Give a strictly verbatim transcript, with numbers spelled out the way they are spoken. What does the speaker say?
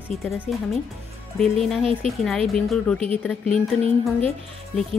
इसी तरह से हमें बेल लेना है। इसके किनारे बिल्कुल रोटी की तरह क्लीन तो नहीं होंगे, लेकिन।